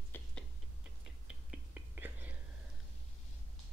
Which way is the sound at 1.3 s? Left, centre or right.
Centre.